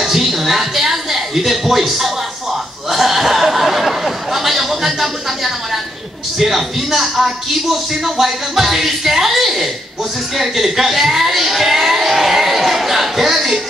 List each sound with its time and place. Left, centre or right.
0.0 s a man's voice: centre